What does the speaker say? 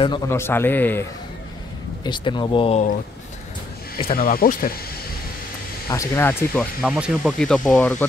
Nos sale esta nueva coaster. Así que nada, chicos, vamos a ir un poquito por